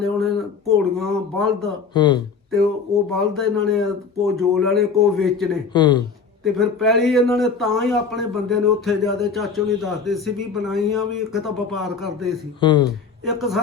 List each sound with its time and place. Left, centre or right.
0.0 s a sound: centre
0.9 s a man's voice: centre
1.9 s speech: centre
2.5 s a man's voice: centre
5.7 s speech: centre
6.4 s a man's voice: centre
12.5 s speech: centre
13.2 s a man's voice: centre